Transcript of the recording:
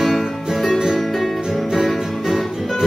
(no speech)